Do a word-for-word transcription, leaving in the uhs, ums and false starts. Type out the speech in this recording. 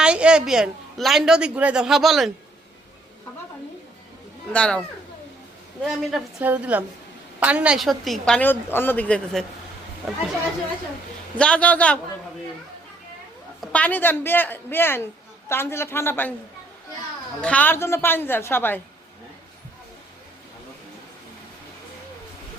I A বিয়ান, লাইনটাও দিক ঘুরাই দাও। হ্যাঁ বলেন। দাঁড়াও, আমি এটা ছেড়ে দিলাম। পানি নাই সত্যি, পানি অন্যদিক যাইতেছে। যাও যাও যাও, পানি দেন বিয়ান, তানজিলা ঠান্ডা পানি খাওয়ার জন্য পানি দেন সবাই।